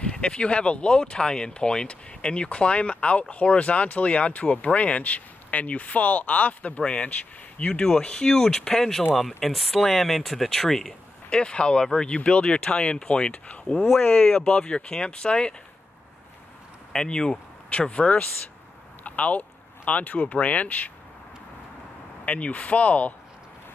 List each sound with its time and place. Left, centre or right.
0.1 s speech: left
9.4 s speech: centre
11.2 s speech: left
12.2 s speech: left
16.9 s speech: centre; by 20.9 s left
22.2 s speech: left